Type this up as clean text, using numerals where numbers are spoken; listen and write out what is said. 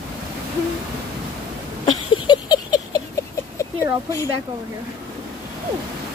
Here, I'll put you back over here.